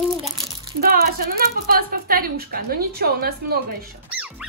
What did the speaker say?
Даша, ну нам попалась повторюшка. Ну ничего, у нас много еще.